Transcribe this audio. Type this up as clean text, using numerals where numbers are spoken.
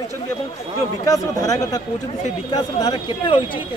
ଏବଂ ଯେଉଁ ବିକାଶର ଧାରା କଥା କହୁଛନ୍ତି, ସେ ବିକାଶର ଧାରା କେତେ ରହିଛି?